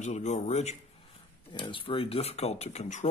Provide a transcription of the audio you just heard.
It'll go rich, and it's very difficult to control.